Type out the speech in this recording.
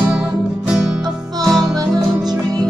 A fallen tree.